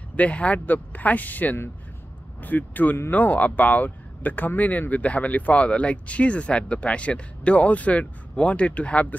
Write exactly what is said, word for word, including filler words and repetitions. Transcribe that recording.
They had the passion to, to know about the communion with the Heavenly Father. Like Jesus had the passion, they also wanted to have the